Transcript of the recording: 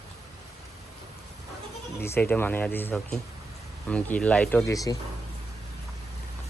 দুই সাইডে বানাইয়া দিছি চকি, এমনকি লাইটও দিছি।